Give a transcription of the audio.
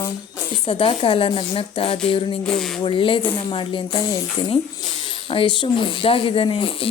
ಸದಾಕಾಲ ನಗ್ನಗ್ತಾ ದೇವರು ನಿನಗೆ ಒಳ್ಳೆಯದನ್ನು ಮಾಡಲಿ ಅಂತ ಹೇಳ್ತೀನಿ. ಎಷ್ಟು ಮುದ್ದಾಗಿದ್ದಾನೆ.